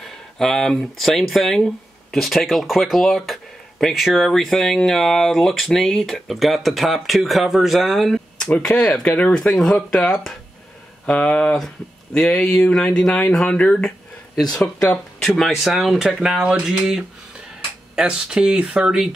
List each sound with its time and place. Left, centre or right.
0.0 s speech: centre
9.0 s speech: centre
9.3 s speech: centre
13.8 s a sound: centre
15.2 s speech: centre